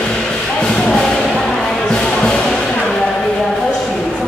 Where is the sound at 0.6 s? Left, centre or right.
Centre.